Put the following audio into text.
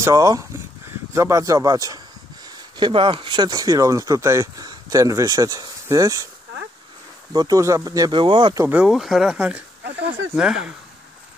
Co? Zobacz, zobacz. Chyba przed chwilą tutaj ten wyszedł, wiesz? Tak? Bo tu nie było, a tu był. A poszedł Nie? tam.